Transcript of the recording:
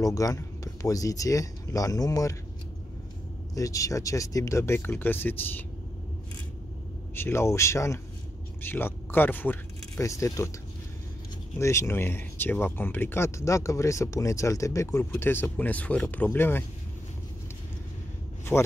Logan pe poziție, la număr. Deci acest tip de bec îl găsiți și la Auchan, și la Carrefour, peste tot. Deci nu e ceva complicat. Dacă vreți să puneți alte becuri, puteți să puneți fără probleme. Foarte